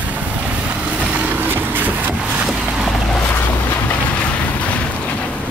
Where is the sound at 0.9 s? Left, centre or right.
Right.